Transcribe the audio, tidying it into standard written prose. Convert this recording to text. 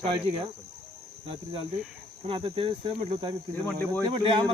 काळजी घ्या, रात्री चालते. पण आता ते म्हटलं होतं आम्ही ते म्हटले, ते म्हटले आम्हाला.